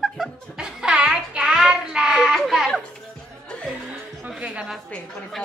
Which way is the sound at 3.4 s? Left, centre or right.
Centre.